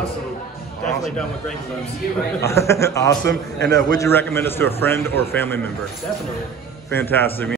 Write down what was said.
Awesome. Definitely done with Great Clips. Awesome. And would you recommend us to a friend or family member? Definitely. Fantastic.